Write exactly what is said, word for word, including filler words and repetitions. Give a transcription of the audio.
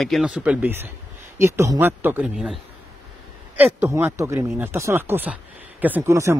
Hay quien lo supervise. Y esto es un acto criminal. Esto es un acto criminal. Estas son las cosas que hacen que uno se